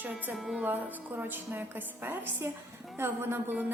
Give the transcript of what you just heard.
Що це була скорочена якась версія, вона була.